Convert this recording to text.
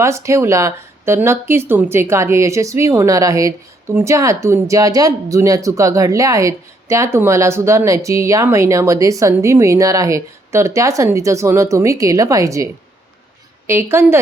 ठेवला तर नक्कीच तुमचे कार्य यशस्वी होणार आहेत. तुमच्या हातून ज्या ज्या जुन्या चुका घडल्या आहेत त्या तुम्हाला सुधारण्याची या महिन्यामध्ये संधी मिळणार आहे. तर त्या संधीचं सोनं तुम्ही केलं पाहिजे. एकंदरीत.